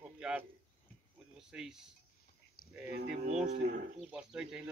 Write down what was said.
Apropriado, onde vocês demonstrem e cultuam bastante ainda.